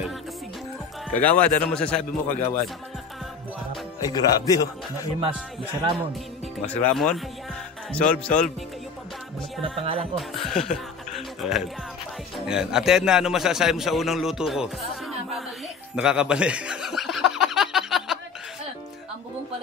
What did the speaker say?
Kagawad, ano masasabi mo, Kagawad? Ay, grabe oh. Maimas, Masiramon. Mas Ramon? Solve, solve. Ano ko na pangalan ko? Ayan. Ayan. Ate Edna, ano masasabi mo sa unang luto ko? Nakakabali. Ang bubong pala.